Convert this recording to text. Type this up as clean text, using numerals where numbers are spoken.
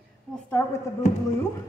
We'll start with the Beaubleu.